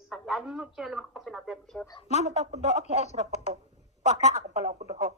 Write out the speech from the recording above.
Yani ma jecli marka qof inaa been ku sheego. Maanta hadaa ku dhaho, "Okay Ashrafo, waa kaa aqbala," ku dhaho.